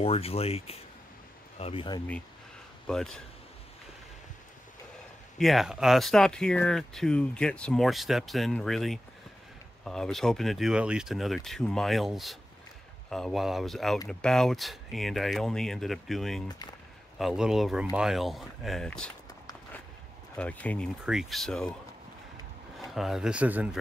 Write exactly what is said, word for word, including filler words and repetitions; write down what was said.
Gorge Lake uh, behind me. But yeah, uh, stopped here to get some more steps in, really. Uh, I was hoping to do at least another two miles uh, while I was out and about, and I only ended up doing a little over a mile at uh, Canyon Creek, so uh, this isn't very